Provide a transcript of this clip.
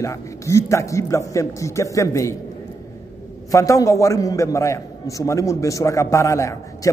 La k'i ta k'i bila fɛn, k'i kɛ fɛn bɛɛ ye. Fantanw ka wari mun bɛ mara yan, musomanin minnu bɛ suraka baara la yan cɛ.